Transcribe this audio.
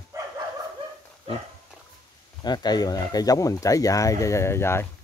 Cây giống mình trải dài dài dài dài.